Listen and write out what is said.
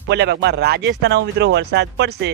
ઉપરના ભાગમાં રાજસ્થાનમાં મિત્રો વરસાદ પડશે.